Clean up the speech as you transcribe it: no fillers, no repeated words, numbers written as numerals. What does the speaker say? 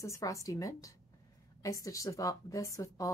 This is Frosty Mint. I stitched this with all